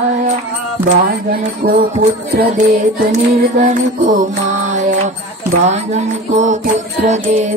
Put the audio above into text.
बांझन को पुत्र देत निर्धन को माया, बांझन को पुत्र दे।